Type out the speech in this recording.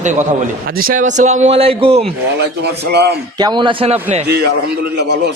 কথা বলি। হাজী সাহেব, আসসালামু আলাইকুম। ওয়ালাইকুম আসসালাম। কেমন আছেন আপনি? জি, আলহামদুলিল্লাহ ভালো।